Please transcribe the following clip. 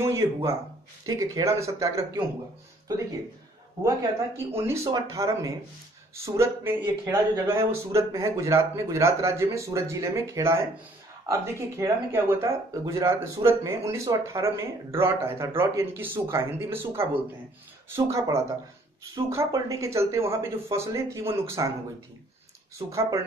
ये हुआ, ठीक है, खेड़ा में सत्याग्रह क्यों हुआ? तो देखिए हुआ क्या था कि 1918 में सूरत में, ये खेड़ा जो जगह है वो सूरत में है, गुजरात में, गुजरात राज्य में सूरत जिले में खेड़ा है। अब देखिए खेड़ा में क्या हुआ था, गुजरात सूरत में 1918 में ड्रॉट आया था। ड्रॉट यानी कि सूखा, हिंदी में सूखा बोलते हैं, सूखा पड़ा था। सूखा पड़ने के चलते वहां पे जो फसलें थी वो नुकसान हो गई थी। सूखा पड़ने